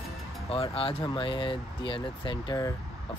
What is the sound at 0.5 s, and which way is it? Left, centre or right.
Speech, centre.